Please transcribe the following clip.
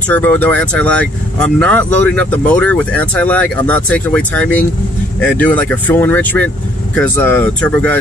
Turbo, no anti-lag. I'm not loading up the motor with anti-lag. I'm not taking away timing and doing like a fuel enrichment because Turbo guys.